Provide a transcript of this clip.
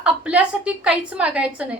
आपल्यासाठी काहीच मागायचं नाही.